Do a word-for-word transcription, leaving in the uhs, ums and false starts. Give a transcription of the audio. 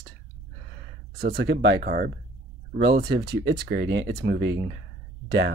So let's look at bicarb. Relative to its gradient, it's moving down.